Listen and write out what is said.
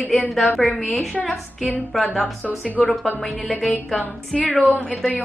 In the permeation of skin products. So, siguro pag may nilagay kang serum, ito yung